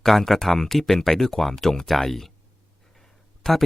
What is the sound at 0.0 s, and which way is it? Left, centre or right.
Speech, centre.